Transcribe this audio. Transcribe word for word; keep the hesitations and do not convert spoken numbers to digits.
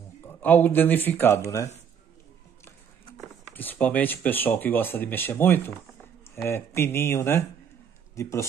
Algo danificado, né? Principalmente o pessoal que gosta de mexer muito, é pininho, né? De